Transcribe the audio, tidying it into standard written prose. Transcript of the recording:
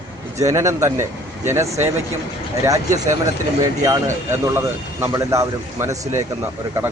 ജനനം തന്നെ ജനസേവയ്ക്കും രാജ്യസേവനത്തിനും വേണ്ടിയാണ് എന്നുള്ളത് നമ്മളെല്ലാവരും മനസ്സിലേക്കുന്ന ഒരു.